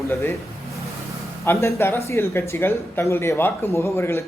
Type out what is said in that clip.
உள்ளது. அந்தந்த அரசியல் கட்சிகள் தங்களுடைய வாக்கு முகவர்களுக்கு.